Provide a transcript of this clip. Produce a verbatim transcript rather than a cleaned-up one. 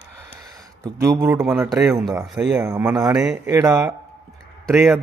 ته cube route معنيٰ ٽي هوندا، صحيح آهي. معنيٰ هاڻي اهڙا ٽي.